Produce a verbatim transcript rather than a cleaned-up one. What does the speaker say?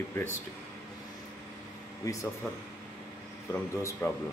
Depressed. We suffer from those problems.